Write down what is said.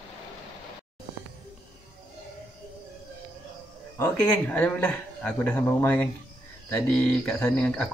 Okey geng, alhamdulillah aku dah sampai rumah geng. Tadi kat sana aku